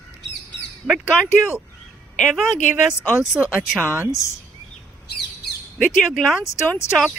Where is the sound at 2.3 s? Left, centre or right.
Centre.